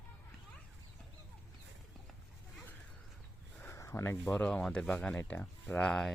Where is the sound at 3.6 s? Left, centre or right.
Left.